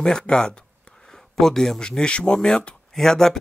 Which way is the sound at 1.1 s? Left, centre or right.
Centre.